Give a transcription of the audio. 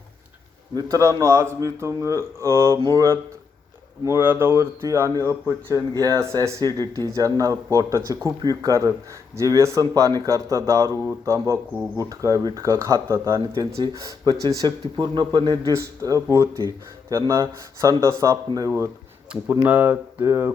मित्रांनो, आज मी मूळव्याधावरती आणि अपचन, गॅस, ॲसिडिटी, ज्यांना पोटाचे खूप विकार आहेत, जे व्यसन पाणी करतात, दारू, तंबाखू, गुटखा बिटका खातात आणि त्यांची पचनशक्ती पूर्णपणे डिस्टर्ब होते, त्यांना संडास साफ नाही होत, पुन्हा.